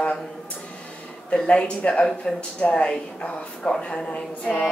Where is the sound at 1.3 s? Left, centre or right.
Left.